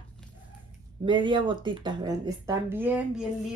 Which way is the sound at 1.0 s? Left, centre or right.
Centre.